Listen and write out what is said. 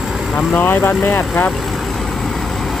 หำน้อยบ้านแมดครับ